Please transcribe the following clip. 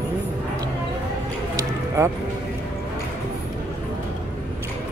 Up.